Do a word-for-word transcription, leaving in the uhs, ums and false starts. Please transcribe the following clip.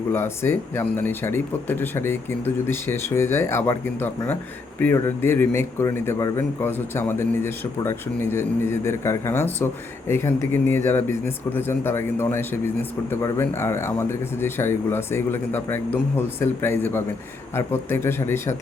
আছে জামদানি শাড়ি, প্রত্যেকটা শাড়ি কিন্তু যদি শেষ হয়ে যায় আবার কিন্তু আপনারা প্রি অর্ডার দিয়ে রিমেক করে নিতে পারবেন। কজ হচ্ছে আমাদের নিজস্ব প্রোডাকশন, নিজে নিজেদের কারখানা। সো এইখান থেকে নিয়ে যারা বিজনেস করতে চান তারা কিন্তু অনায়াসে বিজনেস করতে পারবেন। আর আমাদের কাছে যে শাড়িগুলো আছে এগুলো কিন্তু আপনারা একদম হোলসেল প্রাইসে পাবেন। আর প্রত্যেকটা শাড়ির সাথে।